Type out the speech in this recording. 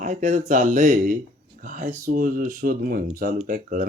काय त्याचं चाललंय, काय शोध मोहीम चालू, काय कळ.